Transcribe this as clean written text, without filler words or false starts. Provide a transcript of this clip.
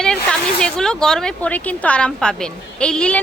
কামিজ এগুলো গরমে পরে কিন্তু আরাম পাবেন। এই লিলেন।